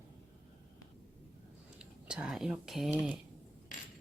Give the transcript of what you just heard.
자, 이렇게.